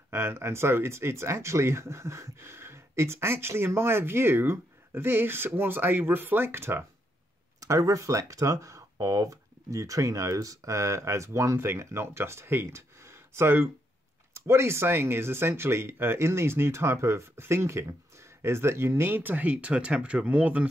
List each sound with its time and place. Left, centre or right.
0.1 s speech: right
7.6 s speech: right